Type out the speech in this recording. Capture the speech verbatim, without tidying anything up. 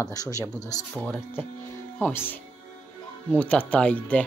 Що ж я буду спорити? Ось, мутата йде.